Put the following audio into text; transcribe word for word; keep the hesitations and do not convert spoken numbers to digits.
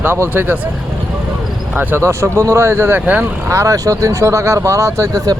Double চাইতেছে। আচ্ছা দর্শক বন্ধুরা, এই যে দেখেন আড়াইশো তিনশো টাকার ভাড়া চাইতেছে।